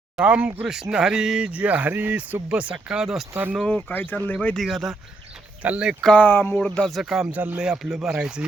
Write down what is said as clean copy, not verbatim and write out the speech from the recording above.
रामकृष्ण हरी, जे हरी. शुभ सकाळ दोस्तांनो. काय चाललंय माहिती का? आता चाललंय काम, उडदाचं काम चाललंय आपलं भरायचं.